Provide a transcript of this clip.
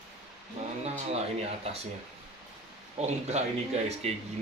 Mana lah ini atasnya? Oh enggak, ini guys kayak gini.